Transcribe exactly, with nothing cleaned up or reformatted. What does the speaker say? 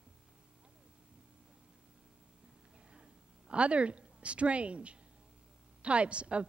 Other strange types of